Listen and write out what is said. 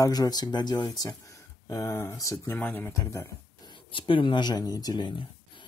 Также вы всегда делаете с отниманием и так далее. Теперь умножение и деление.